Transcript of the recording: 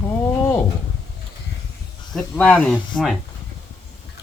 โอ้ คิดว่านี่ห้วย